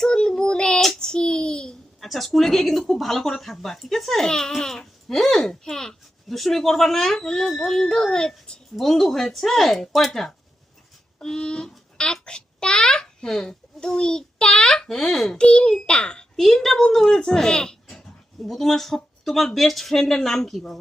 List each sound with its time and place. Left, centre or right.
0.0 s child singing: centre
2.0 s speech: centre
8.7 s speech: centre
10.1 s a child's voice: centre
15.3 s a child's voice: centre
16.4 s speech: centre
18.4 s speech: centre